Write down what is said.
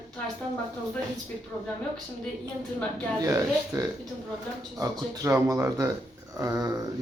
Tersten baktığımızda hiçbir problem yok. Şimdi yeni tırnak geldiğinde Ya işte bütün problem çözülecek. Akut travmalarda.